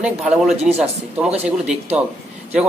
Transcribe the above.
অনেক ভালো ভালো জিনিস আসছে, তোমাকে সেগুলো দেখতে হবে। যেরকম।